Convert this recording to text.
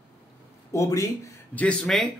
Ovary, जिसमें।